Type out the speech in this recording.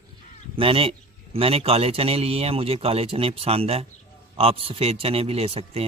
मैंने काले चने लिए हैं, मुझे काले चने पसंद है। आप सफ़ेद चने भी ले सकते हैं।